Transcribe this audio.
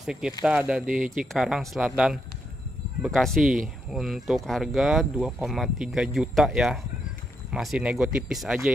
Kita ada di Cikarang Selatan, Bekasi. Untuk harga 2,3 juta ya. Masih nego tipis aja.